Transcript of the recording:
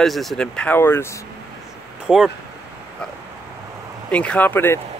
Is it empowers poor, incompetent